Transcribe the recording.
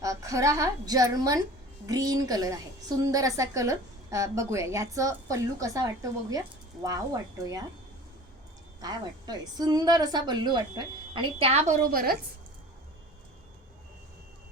खरा हा German green colour आहे, सुंदर असा कलर. बघूया याचं पल्लू कसा वाटतो, बघूया. वाव वाटतो यार, काय वाटतोय, सुंदर असा पल्लू वाटतोय. आणि त्याबरोबरच.